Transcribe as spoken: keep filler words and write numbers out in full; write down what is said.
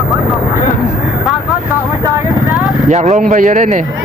อยากลงไปเยอะได้นี่.